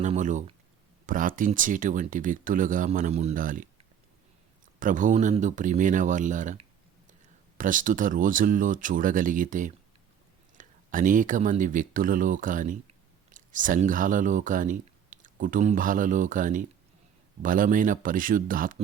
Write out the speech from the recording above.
మనములో ప్రార్థించేటువంటి వ్యక్తులుగా మనముండాలి. ప్రభువునందు ప్రియమైన వాళ్ళారా, ప్రస్తుత రోజుల్లో చూడగలిగితే అనేక మంది వ్యక్తులలో కానీ, సంఘాలలో కానీ, కుటుంబాలలో కానీ బలమైన పరిశుద్ధాత్మ.